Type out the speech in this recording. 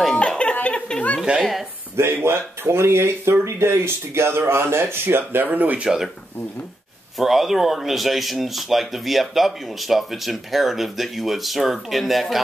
Now. Okay? They went 28, 30 days together on that ship, never knew each other. Mm-hmm. For other organizations like the VFW and stuff, it's imperative that you have served in that